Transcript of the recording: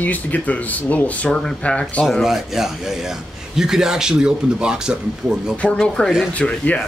You used to get those little assortment packs. Oh, right. Yeah. You could actually open the box up and pour milk. Pour milk right into it, yeah.